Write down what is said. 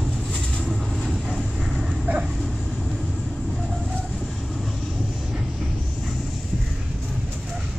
(no speech)